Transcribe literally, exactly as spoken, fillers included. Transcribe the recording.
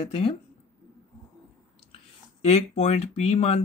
लेते हैं, एक पॉइंट P मान।